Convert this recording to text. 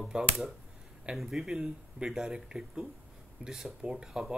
Browser and we will be directed to the SupportHub